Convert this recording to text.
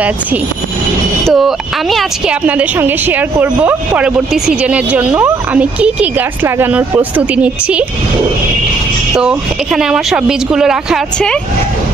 আছি। তো আমি আজকে আপনাদের সঙ্গে শেয়ার করব পরবর্তী সিজনের জন্য আমি কি কি গাছ লাগানোর প্রস্তুতি নিচ্ছি। তো এখানে আমার সব বীজগুলো রাখা আছে।